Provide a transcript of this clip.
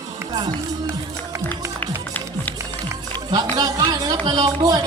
สักกีฬาใต้นะครับไปลองด้วย